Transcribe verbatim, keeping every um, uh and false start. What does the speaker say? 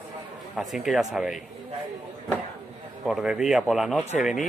Así que ya sabéis, por de día, por la noche, venid.